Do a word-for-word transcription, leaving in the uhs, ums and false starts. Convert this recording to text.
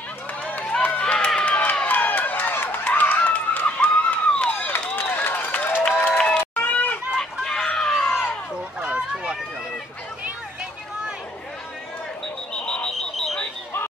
Chil- uh, Chillicothe, yeah, there was the ball.